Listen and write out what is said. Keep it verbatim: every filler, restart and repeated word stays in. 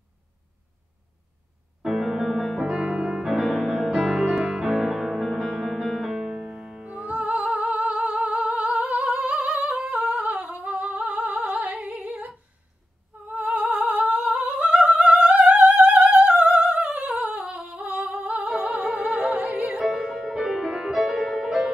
I.